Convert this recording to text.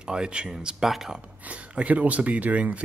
iTunes backup. I could also be doing